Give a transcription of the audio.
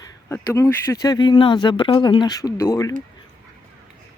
А тому, що ця війна забрала нашу долю.